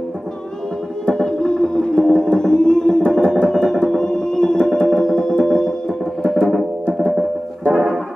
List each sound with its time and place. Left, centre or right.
1.0 s music: centre
6.4 s music: centre